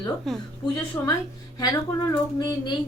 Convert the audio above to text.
পুজোর সময় হেন কোনো লোক নেই।